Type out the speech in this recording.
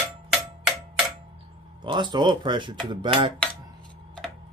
Lost oil pressure to the back.